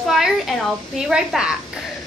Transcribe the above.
Fire, and I'll be right back.